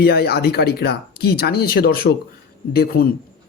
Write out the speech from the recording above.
আধিকারিকরা। কি জানিয়েছে দর্শক দেখুন।